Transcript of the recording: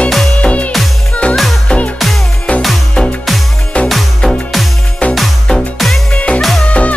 आंखें तरसी जाए। तन्हा।